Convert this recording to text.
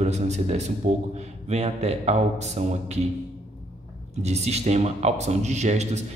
Você desce um pouco, vem até a opção aqui de sistema, a opção de gestos.